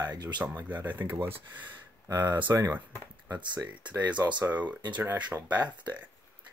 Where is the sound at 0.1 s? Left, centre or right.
Right.